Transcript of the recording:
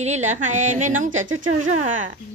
Li lawv hais me noob tseem tsaug tsaug zog.